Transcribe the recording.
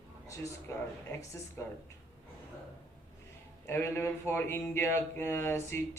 Access card available for India. Seat.